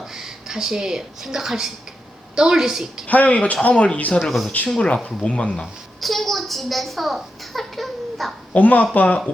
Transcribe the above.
다시 생각할 수 있게, 떠올릴 수 있게. 하영이가 저 멀리 이사를 가서 친구를 앞으로 못 만나. 친구 집에서 타른다. 엄마 아빠.